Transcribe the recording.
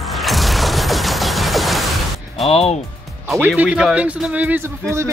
Oh, here we go. Are we picking up things in the movies before they've